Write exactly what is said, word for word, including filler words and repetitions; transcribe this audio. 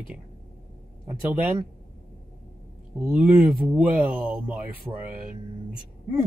Until then, live well, my friends.